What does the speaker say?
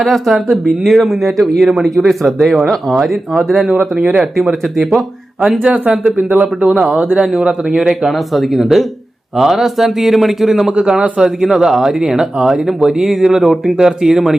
നാലാം സ്ഥാനത്ത് ബിന്നിയുടെ മുന്നേറ്റം ഈ ഒരു മണിക്കൂറിൽ ശ്രദ്ധേയമാണ്. ആര്യൻ, ആദില നൂറ തുടങ്ങിയവരെ അട്ടിമറിച്ചെത്തിയപ്പോൾ അഞ്ചാം സ്ഥാനത്ത് പിന്തള്ളപ്പെട്ടു പോകുന്ന ആദില നൂറ തുടങ്ങിയവരെ കാണാൻ സാധിക്കുന്നുണ്ട്. ആറാം സ്ഥാനത്ത് ഈ ഒരു മണിക്കൂറിൽ നമുക്ക് കാണാൻ സാധിക്കുന്നത് ആര്യനെയാണ്. ആര്യനും വലിയ രീതിയിലുള്ള വോട്ടിംഗ് തകർച്ച ഈ ഒരു